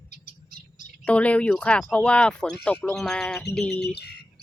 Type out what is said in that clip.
โตเร็วอยู่ค่ะ เพราะว่าฝนตกลงมาดี